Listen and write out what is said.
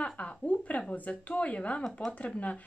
A upravo za to je vama potrebna